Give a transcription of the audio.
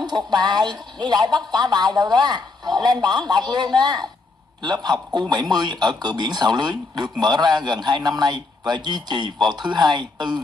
Thuộc bài, đi lại bắt cả bài rồi đó, lên bảng đọc luôn đó. Lớp học U70 ở cửa biển Xảo Lưới được mở ra gần 2 năm nay và duy trì vào thứ Hai, Tư.